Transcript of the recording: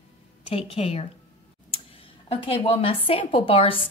Take care. Okay, well, my sample bar's